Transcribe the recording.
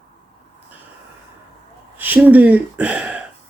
Şimdi.